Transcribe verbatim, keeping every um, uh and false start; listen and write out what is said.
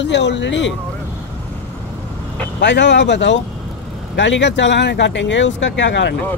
Already. भाई साहब आप बताओ, गाड़ी का चालान काटेंगे उसका क्या कारण है?